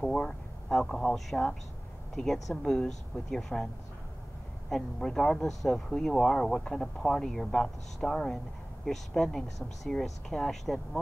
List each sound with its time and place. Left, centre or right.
0.0 s speech: centre
4.6 s speech: centre